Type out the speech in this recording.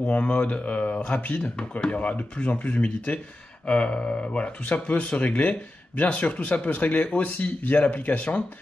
Ou en mode rapide, donc il y aura de plus en plus d'humidité. Voilà, tout ça peut se régler. Bien sûr, tout ça peut se régler aussi via l'application.